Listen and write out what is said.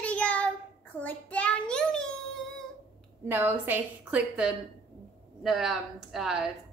Video, click down uni. No, say click the.